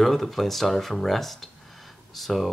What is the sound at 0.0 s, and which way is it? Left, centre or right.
Speech, centre.